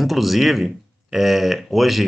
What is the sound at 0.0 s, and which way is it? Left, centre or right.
Speech, centre.